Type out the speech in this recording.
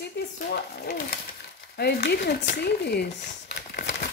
See this one? Oh, I did not see this.